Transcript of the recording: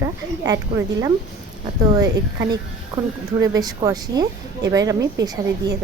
Add করে দিলাম। তো খানিকক্ষণ ধরে বেশ কষিয়ে এবার আমি প্রেশারে দিয়ে দেবো।